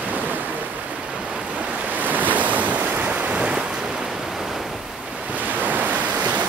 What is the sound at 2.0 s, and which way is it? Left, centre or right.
Waves, right.